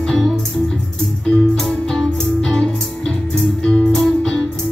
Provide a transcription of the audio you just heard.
(no speech)